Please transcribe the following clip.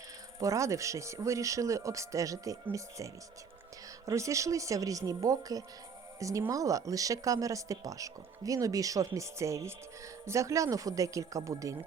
Порадившись, вирішили обстежити місцевість. Розійшлися в різні боки, знімала лише камера Степашко. Він обійшов місцевість, заглянув у декілька будинків.